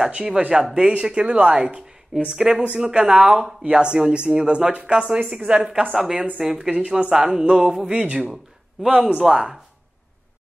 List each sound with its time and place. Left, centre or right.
0.4 s a woman's voice: right
5.9 s speech: centre
9.2 s speech: centre